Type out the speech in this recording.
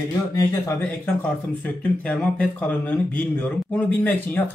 Geliyor. Necdet abi, ekran kartımı söktüm. Termal ped kalınlığını bilmiyorum. Bunu bilmek için ya